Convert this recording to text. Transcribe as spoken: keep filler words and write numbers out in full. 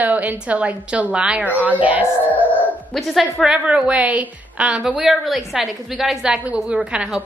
Until like July or August, which is like forever away. Um, but we are really excited because we got exactly what we were kind of hoping.